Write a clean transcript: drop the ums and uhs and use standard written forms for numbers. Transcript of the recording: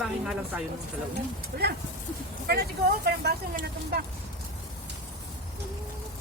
Bahay nga lang tayo nung sa La Union. Wala. Kaya siguro, kayang baso nga natumba.